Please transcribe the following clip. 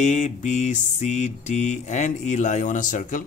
B, C, D and E lie on a circle.